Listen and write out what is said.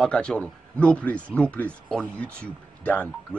Aka kyerɛ no, no place, no place on YouTube than.